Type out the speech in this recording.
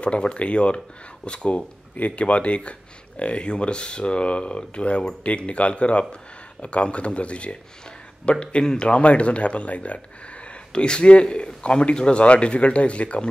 फटाफट कहिए और उसको एक के बाद एक ह्यूमरस जो है वो टेक निकाल कर आप काम ख़त्म कर दीजिए। But in drama it doesn't happen like that. तो इसलिए कॉमेडी थोड़ा ज़्यादा डिफिकल्ट है, इसलिए कम।